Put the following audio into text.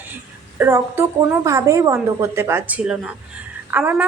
রক্ত কোনোভাবেই বন্ধ করতে পারছিল না। আমার মা।